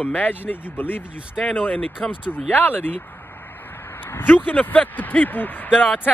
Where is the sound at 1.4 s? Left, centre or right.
Left.